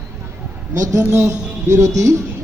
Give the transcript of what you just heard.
মধ্যাহ্ন বিরতি।